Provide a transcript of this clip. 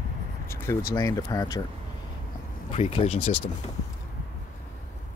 Which includes lane departure, pre-collision system.